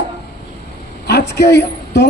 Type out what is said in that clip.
আজকে।